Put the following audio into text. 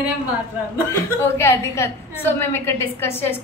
Okay అది కాదు. So మేము ఇక్కడ డిస్కస్.